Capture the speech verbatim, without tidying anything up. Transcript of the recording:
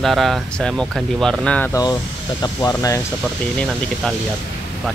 Antara saya mau ganti warna atau tetap warna yang seperti ini, nanti kita lihat.